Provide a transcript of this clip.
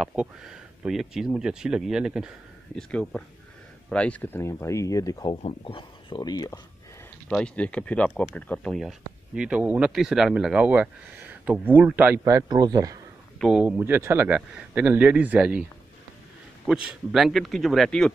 आपको। तो ये एक चीज़ मुझे अच्छी लगी है, लेकिन इसके ऊपर प्राइस कितनी है भाई ये दिखाओ हमको। सॉरी यार, प्राइस देख के फिर आपको अपडेट करता हूँ यार। जी तो वो 29 रियाल में लगा हुआ है। तो वूल टाइप है ट्रोज़र, तो मुझे अच्छा लगा है, लेकिन लेडीज़ है जी। कुछ ब्लैंकेट की जो वैरायटी होती।